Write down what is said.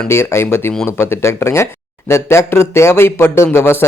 Dear 5310 டிராக்டருங்க. இந்த tractor தேவைப்படும் விவசாய.